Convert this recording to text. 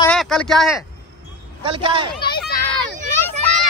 है कल क्या है? कल क्या है?